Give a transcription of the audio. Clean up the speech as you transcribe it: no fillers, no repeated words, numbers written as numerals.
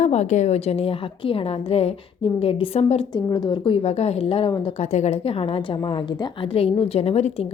ಭಾಗ್ಯ ಯೋಜನೆಯ ಅಕ್ಕಿ ಹಣ ಅಂದರೆ ನಿಮಗೆ ಡಿಸೆಂಬರ್ ತಿಂಗಳದವರೆಗೂ ಇವಾಗ ಎಲ್ಲರ ಒಂದು ಖಾತೆಗಳಿಗೆ ಹಣ ಜಮಾ ಆಗಿದೆ. ಆದರೆ ಇನ್ನು ಜನವರಿ ತಿಂಗಳ.